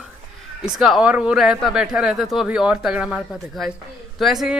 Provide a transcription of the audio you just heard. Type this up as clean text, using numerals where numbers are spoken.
इसका और वो रहता, बैठा रहता तो अभी और तगड़ा मार पाते गाइस। तो ऐसे ही।